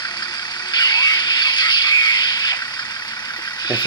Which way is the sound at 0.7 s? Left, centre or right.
Left.